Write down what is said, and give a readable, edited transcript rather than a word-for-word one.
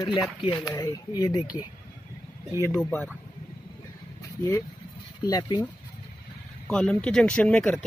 Lap किया गया है। ये देखिए, ये दो बार ये लैपिंग कॉलम के जंक्शन में करते।